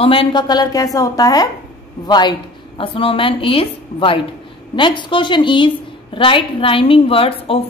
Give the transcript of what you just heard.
Snowman का colour कैसा होता है? White. A snowman is white. Next question is write rhyming words of